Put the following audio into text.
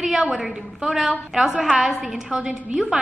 Video, whether you're doing photo. It also has the intelligent viewfinder.